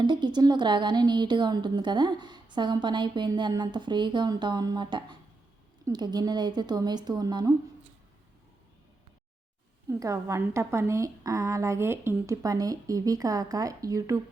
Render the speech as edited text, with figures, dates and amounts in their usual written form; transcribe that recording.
అంటే కిచెన్లోకి రాగానే నీట్గా ఉంటుంది కదా, సగం పని అయిపోయింది అన్నంత ఫ్రీగా ఉంటాం అన్నమాట. ఇంకా గిన్నెలు అయితే తోమేస్తూ ఉన్నాను. ఇంకా వంట పని అలాగే ఇంటి పని ఇవి కాక యూట్యూబ్.